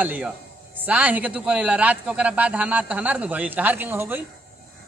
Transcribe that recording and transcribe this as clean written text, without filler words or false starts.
लियो साँझ के तू करेला, रात के ओकरा बाद हमार त हमार न भइल, तहार के हो गइल।